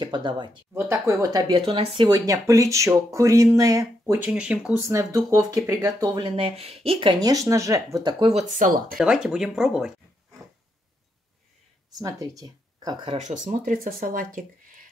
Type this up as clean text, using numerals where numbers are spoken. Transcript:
Подавать. Вот такой вот обед у нас сегодня. Плечо куриное, очень-очень вкусное, в духовке приготовленное. И, конечно же, вот такой вот салат. Давайте будем пробовать. Смотрите, как хорошо смотрится салатик.